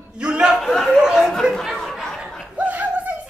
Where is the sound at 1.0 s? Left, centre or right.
Centre.